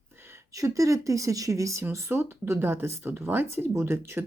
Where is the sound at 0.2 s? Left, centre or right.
Right.